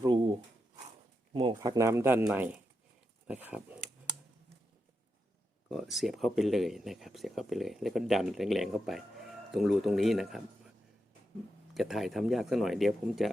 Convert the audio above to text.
รู หม้อพักน้ำด้านใน นะครับ ก็เสียบเข้าไปเลยนะครับ เสียบเข้าไปเลย แล้วก็ดันแรงๆเข้าไป ตรงรูตรงนี้นะครับ จะถ่ายทำยากสักหน่อยเดี๋ยวผมจะ